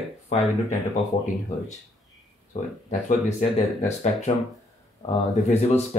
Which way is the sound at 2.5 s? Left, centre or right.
Left.